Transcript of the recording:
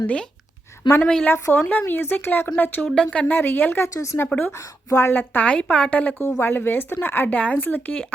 మనం ఇలా ఫోన్లో మ్యూజిక్ లేకుండా చూడడం కన్నా రియల్గా చూసినప్పుడు వాళ్ళ తాయి పాటలకు, వాళ్ళు వేస్తున్న ఆ డ్యాన్సులకి.